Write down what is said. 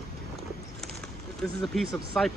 This is a piece of cypress.